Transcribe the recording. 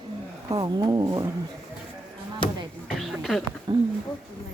พ่องู มาบ่ได้เป็นต้นไม้ อืม